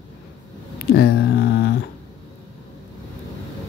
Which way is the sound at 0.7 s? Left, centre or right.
Left.